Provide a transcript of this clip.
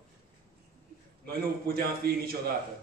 Noi nu puteam fi niciodată.